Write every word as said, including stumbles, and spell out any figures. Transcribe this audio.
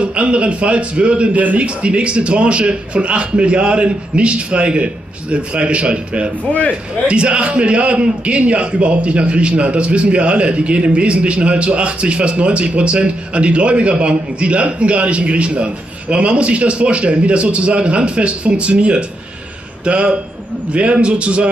Anderenfalls würden der nächst, die nächste Tranche von acht Milliarden nicht freige, freigeschaltet werden. Diese acht Milliarden gehen ja überhaupt nicht nach Griechenland, das wissen wir alle. Die gehen im Wesentlichen halt zu achtzig, fast neunzig Prozent an die Gläubigerbanken. Sie landen gar nicht in Griechenland. Aber man muss sich das vorstellen, wie das sozusagen handfest funktioniert. Da werden sozusagen